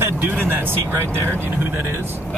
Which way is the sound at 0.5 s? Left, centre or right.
Right.